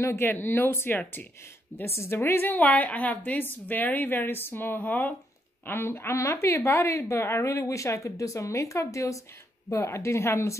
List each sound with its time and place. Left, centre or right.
0.0 s a woman's voice: left